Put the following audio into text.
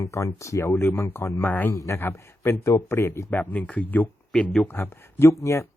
งกรเขียวหรือมังกรไม้นะครับ เป็นตัวเปลี่ยนอีกแบบหนึ่งคือยุคเปลี่ยนยุคครับ ยุคนี้